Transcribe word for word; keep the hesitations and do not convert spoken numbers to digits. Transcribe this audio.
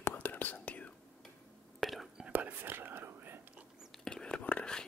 Pueda tener sentido. Pero me parece raro, ¿eh? El verbo regir.